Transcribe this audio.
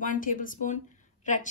1 tablespoon red